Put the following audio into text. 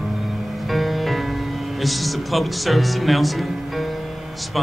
It's just a public service announcement.